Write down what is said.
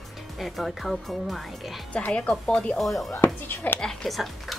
代購鋪買嘅，就係一個 body oil 啦。擠出嚟咧，其實。